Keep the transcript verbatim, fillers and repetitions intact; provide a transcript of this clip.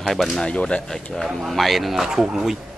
ហើយបើយកម៉ៃហ្នឹងឈូសមួយ។